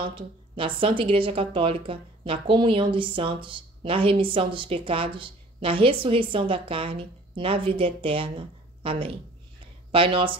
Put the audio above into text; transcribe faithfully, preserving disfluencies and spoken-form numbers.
Na Santa Igreja Católica, na comunhão dos santos, na remissão dos pecados, na ressurreição da carne, na vida eterna. Amém. Pai nosso